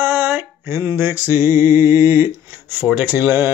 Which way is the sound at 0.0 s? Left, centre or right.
Right.